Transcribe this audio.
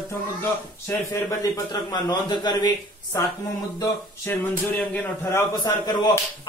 છઠ્ઠો મુદ્દો, શેર ફેરબદલી પત્રકમાં નોંધ કરવી. સાતમો મુદ્દો, શેર મંજૂરી અંગેનો ઠરાવ પસાર કરવો.